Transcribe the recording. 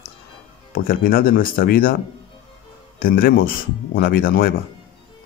Porque al final de nuestra vida tendremos una vida nueva.